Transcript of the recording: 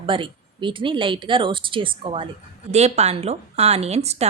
కొబ్బరి వీటిని లైట్గా రోస్ట్ చేసుకోవాలి. ఇదే పాన్లో ఆనియన్స్,